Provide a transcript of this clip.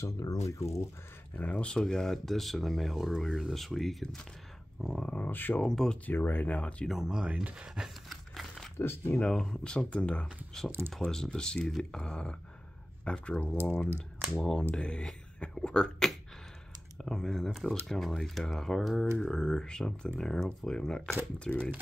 Something really cool. And I also got this in the mail earlier this week, and I'll show them both to you right now if you don't mind. Just, you know, something pleasant to see after a long, long day at work. Oh man, that feels kind of like hard or something there. Hopefully I'm not cutting through anything.